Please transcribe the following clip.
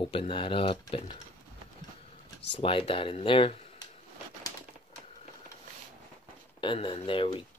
Open that up and slide that in there. And then there we